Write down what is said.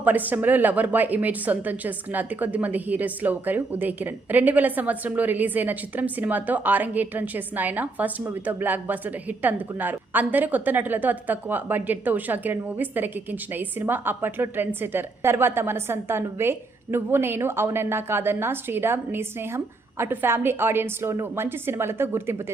పరిశ్రమలో lover boy image సొంతం చేసుకున్న అతి కొద్ది మంది హీరోస్ లో ఒకరు ఉదయ్ కిరణ్. 2000 సంవత్సరంలో రిలీజ్ అయిన చిత్రం సినిమాతో ఆరంగేట్రం చేసిన ఆయన ఫస్ట్ మూవీతో బ్లాక్ బస్టర్ హిట్ అందుకున్నారు. అందరూ కొత్త నటులతో అతి తక్కువ బడ్జెట్ తో ఉషా కిరణ్ మూవీస్ తెరకెక్కించిన ఈ సినిమా అప్పట్లో ట్రెండ్ సెటర్. తర్వాత మనసంతా నువ్వే, నువ్వు నేను, అవునన్నా కాదన్నా, శ్రీరామ్, నీ స్నేహం అటు ఫ్యామిలీ ఆడియన్స్ లోనూ మంచి సినిమాలతో గుర్తింపు.